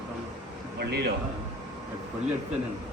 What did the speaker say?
പള്ളിയിലോ? പള്ളി അടുത്ത് തന്നെയാണ്.